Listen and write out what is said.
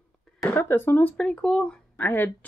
I thought this one was pretty cool. I had